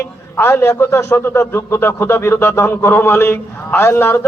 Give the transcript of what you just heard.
আয়াল একতা, সততা, যোগ্যতা, ক্ষুধা বিরোধা দান করো মালিক। আয়াল।